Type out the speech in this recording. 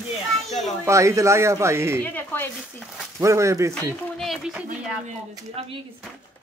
चलो। भाई चला गया भाई। ये देखो ABC। वो देखो ABC। ने ABC दिया आपको। अब ये किसका?